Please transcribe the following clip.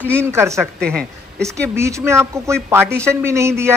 Clean कर सकते हैं। इसके बीच में आपको कोई पार्टीशन भी नहीं दिया।